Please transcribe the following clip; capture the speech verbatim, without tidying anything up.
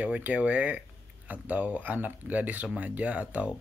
Cewek-cewek atau anak gadis remaja atau.